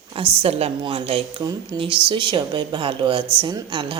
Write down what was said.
আসসালামু আলাইকুম। নিশ্চয়ই সবাই ভালো আছেন।